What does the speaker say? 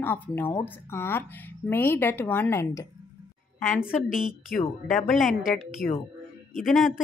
Of nodes are made at one end. Answer D, queue, double ended queue. ഇതിനകത്ത്.